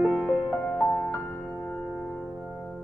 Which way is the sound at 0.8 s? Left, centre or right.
Centre.